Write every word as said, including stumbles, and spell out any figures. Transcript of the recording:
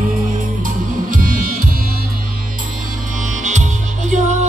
Yo.